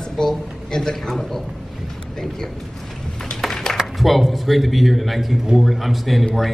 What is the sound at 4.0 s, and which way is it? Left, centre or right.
A man's voice, centre.